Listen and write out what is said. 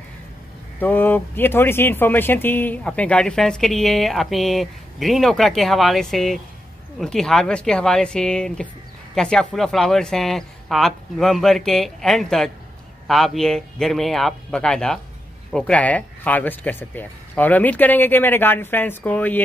तो ये थोड़ी सी इन्फॉर्मेशन थी अपने गार्डन फ्रेंड्स के लिए, अपनी ग्रीन ओकरा के हवाले से, उनकी हार्वेस्ट के हवाले से, उनके कैसे आप full of flowers हैं। आप नवंबर के एंड तक आप ये घर में आप बाकायदा ओकरा है हार्वेस्ट कर सकते हैं। और उम्मीद करेंगे कि मेरे गार्डन फ्रेंड्स को ये।